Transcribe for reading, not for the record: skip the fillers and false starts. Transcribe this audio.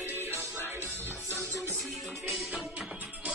心中是冰凍。